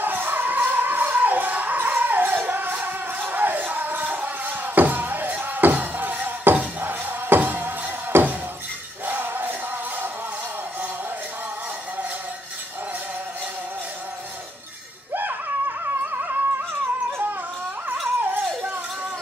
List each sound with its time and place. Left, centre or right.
0.0 s music: right
16.1 s music: right